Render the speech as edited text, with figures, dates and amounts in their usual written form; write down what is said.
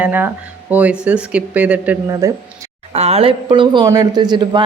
ഞാൻ ആ voice skip ചെയ്തിട്ടിരുന്നത്. ആളെപ്പോഴും phone എടുത്ത് വെച്ചിട്ട്.